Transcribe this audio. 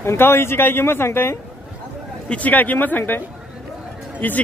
आणि का हो, हिची काय किंमत सांगताय? हिची काय किंमत सांगताय? हिची?